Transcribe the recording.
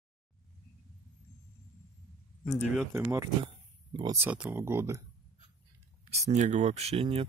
9 марта 2020 года. Снега вообще нет.